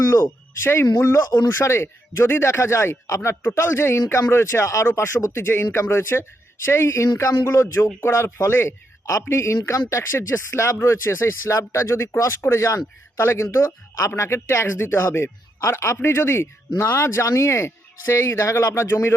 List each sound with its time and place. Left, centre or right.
0.0 s speech: left